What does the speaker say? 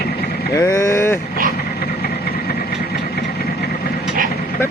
เออ